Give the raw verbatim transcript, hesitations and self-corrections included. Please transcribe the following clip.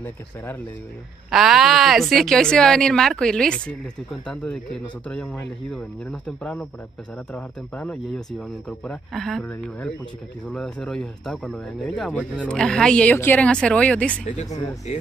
Tener que esperar, le digo yo. Ah, sí, es que hoy sí va a venir Marco y Luis. Sí, le estoy contando de que nosotros hayamos elegido venirnos temprano para empezar a trabajar temprano y ellos se iban a incorporar. Ajá. Pero le digo a él, pucha, que aquí solo de hacer hoyos está. Cuando vean ellos ya vamos a tener los hoyos. Ajá, y ellos quieren hacer hoyos, dice. Es que como